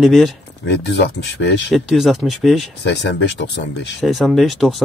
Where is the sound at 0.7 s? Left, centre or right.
Left.